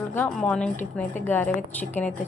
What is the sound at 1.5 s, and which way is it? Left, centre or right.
Speech, left.